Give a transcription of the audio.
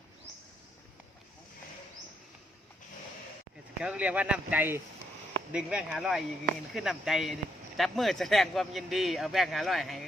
เขาเรียกว่าน้ำใจ ดึงแบงค์500อีกขึ้นน้ำใจ จับมือแสดงความยินดีเอาแบงค์500ให้